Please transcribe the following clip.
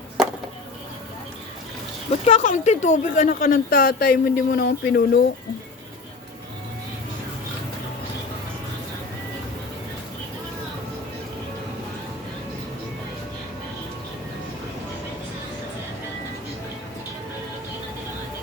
Ba't kakaunti tubig, anak ka ng tatay mo, hindi mo naman pinuno?